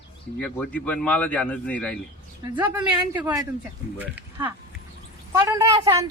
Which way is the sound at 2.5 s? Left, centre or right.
Centre.